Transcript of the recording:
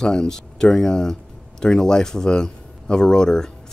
Times during the life of a rotor.